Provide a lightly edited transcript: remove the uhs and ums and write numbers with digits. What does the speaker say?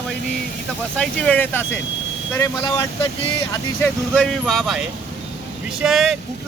वहिनी इथं बसायची वेळ येत असेल तर हे मला वाटतं की अतिशय दुर्दैवी बाब आहे. विषय कुठला?